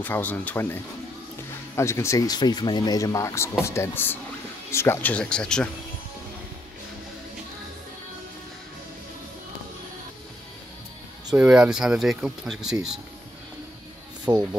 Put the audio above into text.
2020. As you can see, it's free from any major marks, scuffs, dents, scratches, etc. So here we are inside the vehicle. As you can see, it's full.